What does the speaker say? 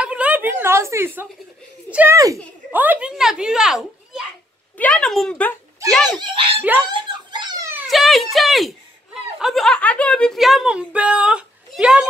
Bụla Obinna ọsịsọ. Chei, Obinna bụ ihe ahụ. Bịanụ m mbe, bịanụ, bịa. Chei, chei, Adaobi, pịa m mbe o, pịa m.